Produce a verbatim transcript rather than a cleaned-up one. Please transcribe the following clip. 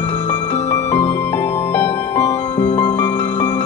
(no speech)